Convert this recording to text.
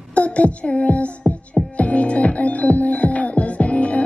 A picture us. Every time I pull my hair was any.